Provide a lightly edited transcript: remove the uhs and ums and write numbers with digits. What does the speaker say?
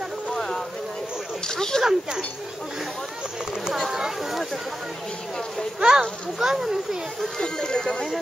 アスが見たい。あ、お母さんのせいで取っちゃったけど。